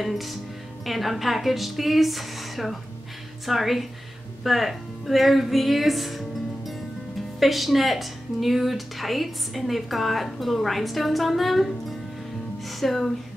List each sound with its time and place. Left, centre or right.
0.0 s a woman's voice: centre
12.6 s music: centre